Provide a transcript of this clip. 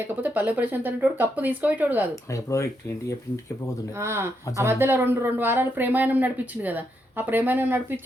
లేకపోతే పల్లవి ప్రశాంత్ అనేటోడు కప్పు తీసుకోవేటోడు కాదు. ఎప్పుడో ఇంటికి ఎప్పుడు పోతుండే. ఆ మధ్యలో 2 వారాలు ప్రేమాయణం నడిపించింది కదా, ఆ ప్రేమాయణం.